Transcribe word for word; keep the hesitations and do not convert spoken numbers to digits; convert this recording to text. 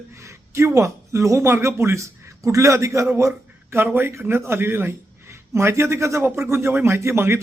किंवा लोहमार्ग पोलीस कुठल्या अधिकारावर कारवाई करण्यात आलेली नाही. माहिती अधिकाराचा वापर करून जेव्हा माहिती मागितली.